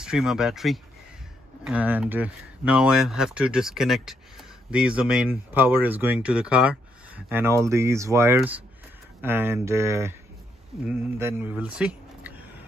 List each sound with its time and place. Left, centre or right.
0.0 s speech: centre
11.1 s speech: centre